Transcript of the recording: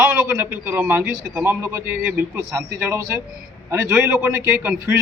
તમામ લોકોને અપીલ કરવા માંગીશ કે તમામ લોકો જે એ બિલકુલ શાંતિ જાળવશે અને જો એ લોકોને ક્યાંય કન્ફ્યુઝન.